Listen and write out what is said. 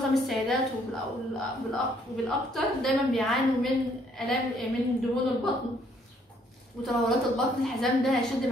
السيدات وبالاكتر دايما بيعانوا من الام من دهون البطن وترهلات البطن. الحزام ده هيشد.